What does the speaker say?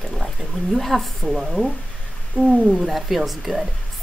Life. And when you have flow, ooh, that feels good.